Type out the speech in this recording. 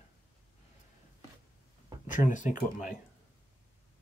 I'm trying to think what my